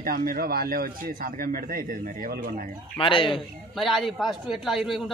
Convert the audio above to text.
అమ్మిరో వాళ్ళే వచ్చి సంతకం పెడితే అవుతుంది. మరి ఎవరు కొన్నా మరి అది ఫస్ట్ ఎట్లా 20 గుంటలు.